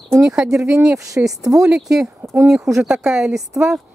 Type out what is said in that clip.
У них одеревеневшие стволики, у них уже такая листва.